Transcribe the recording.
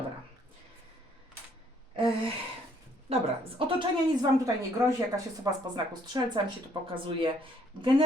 Dobra, z otoczenia nic Wam tutaj nie grozi, jakaś osoba z podznaku Strzelca mi się tu pokazuje.